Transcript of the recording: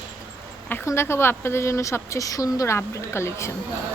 এখন দেখাবো আপনাদের জন্য সবচেয়ে সুন্দর আপডেট কালেকশন।